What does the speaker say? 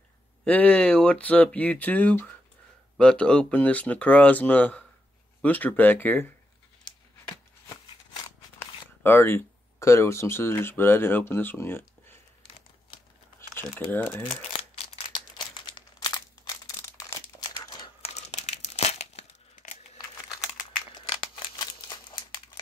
Hey, what's up, YouTube? About to open this Necrozma booster pack here. I already cut it with some scissors, but I didn't open this one yet. Let's check it out here.